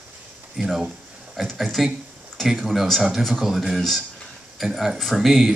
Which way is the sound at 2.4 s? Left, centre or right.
Centre.